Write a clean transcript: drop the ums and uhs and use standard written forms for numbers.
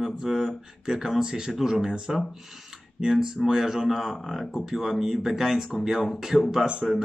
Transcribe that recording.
W Wielkanoc je się dużo mięsa, więc moja żona kupiła mi wegańską białą kiełbasę.